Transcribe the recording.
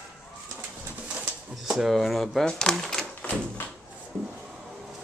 This is another bathroom.